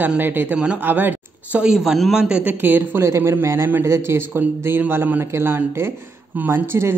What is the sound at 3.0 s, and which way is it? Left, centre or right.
Speech, right.